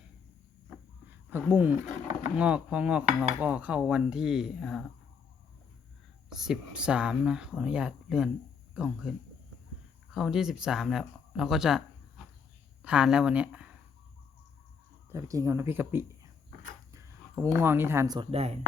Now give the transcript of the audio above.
ผักบุ้ง งอกพ่องอกของเราก็เข้าวันที่13นะขออนุญาตเลื่อนกล้องขึ้น เข้าวันที่13แล้ว เราก็จะ ทานแล้ววันนี้ จะไปกินกับน้ำพริกกะปิ ผักบุ้งงอกนี่ทานสดได้นะ